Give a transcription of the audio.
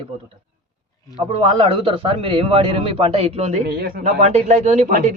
అయిపోతుంటుంది. అప్పుడు వాళ్ళు అడుగుతారు, సార్ మీరు ఏం వాడారు, మీ పంట ఇట్లుంది, నా పంట ఇట్లా అవుతుంది, నీ పంట.